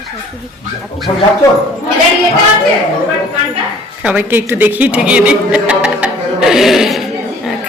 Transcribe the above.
সবাইকে একটু দেখিয়ে ঠেকিয়ে দিই।